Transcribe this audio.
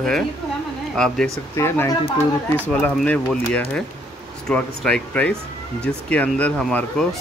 है, आप देख सकते हैं 92 रुपीज़ वाला हमने वो लिया है stock strike price, जिसके अंदर हमारे को।